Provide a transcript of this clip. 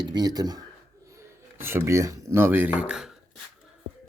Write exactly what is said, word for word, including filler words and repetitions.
Відмітимо собі Новий рік.